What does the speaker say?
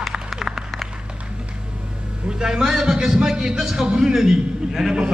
وایي ایمانه په قسمت کې تش خبرونه دي. نه نه، په.